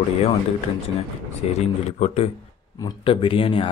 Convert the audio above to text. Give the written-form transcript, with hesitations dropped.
கூடயே வந்துக்கிட்டு இருந்துச்சுங்க. சரின்னு சொல்லி போட்டு முட்டை பிரியாணி.